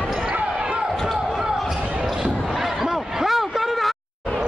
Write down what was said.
Come on, go, go to the.